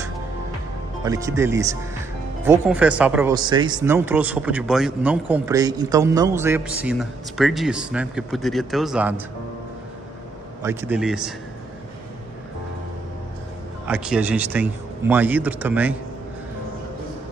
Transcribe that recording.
Olha que delícia. Vou confessar pra vocês, não trouxe roupa de banho, não comprei, então não usei a piscina. Desperdício, né? Porque poderia ter usado. Olha que delícia. Aqui a gente tem uma hidro também.